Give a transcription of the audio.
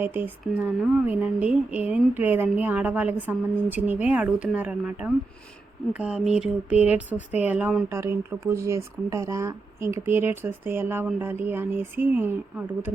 అయితే ఇస్తున్నాను, వినండి. ఏం లేదండి, ఆడవాళ్ళకి సంబంధించినవే అడుగుతున్నారనమాట. ఇంకా మీరు పీరియడ్స్ వస్తే ఎలా ఉంటారు, ఇంట్లో పూజ చేసుకుంటారా, ఇంకా పీరియడ్స్ వస్తే ఎలా ఉండాలి అనేసి అడుగుతున్నారు.